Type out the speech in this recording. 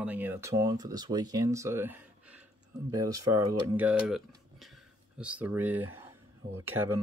Running out of time for this weekend, so about as far as I can go, but this is the rear or the cabin.